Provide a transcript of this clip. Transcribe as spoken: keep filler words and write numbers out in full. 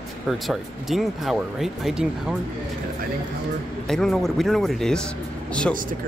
Or sorry, Ding Power, right? iDing Power? Yeah, iDing Power. I don't know what, we don't know what it is. So sticker.